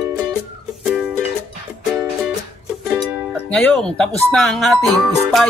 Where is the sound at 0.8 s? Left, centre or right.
Centre.